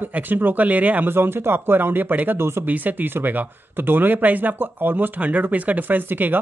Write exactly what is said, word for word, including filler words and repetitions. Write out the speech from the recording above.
Action pro का ले रहे हैं अमेजोन से तो आपको अराउंड ये पड़ेगा दो सौ बीस से तीस रुपए का। तो दोनों के प्राइस में आपको almost hundred rupees का डिफरेंस दिखेगा।